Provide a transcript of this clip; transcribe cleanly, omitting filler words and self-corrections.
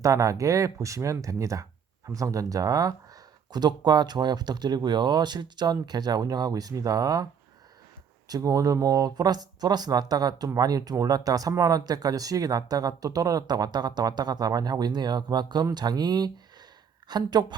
간단하게 보시면 됩니다. 삼성전자 구독과 좋아요 부탁드리고요. 실전 계좌 운영하고 있습니다. 지금 오늘 뭐 플러스 났다가 좀 많이 좀 올랐다가 3만원대까지 수익이 났다가 또 떨어졌다가 왔다 갔다 왔다 갔다 많이 하고 있네요. 그만큼 장이 한쪽.